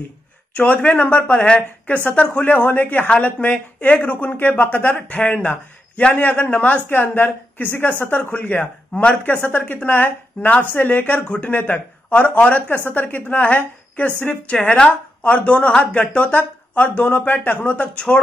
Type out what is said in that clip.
14वें number पर है कि सतर खुले होने की हालत में एक रुकन के बकदर ठहरना, यानी अगर नमाज के अंदर किसी का सतर खुल गया, मर्द का सतर कितना है नाफ से लेकर घुटने तक, और औरत का सतर कितना है कि सिर्फ चेहरा और दोनों हाथ गट्टों तक और दोनों पैर टखनों तक छोड़।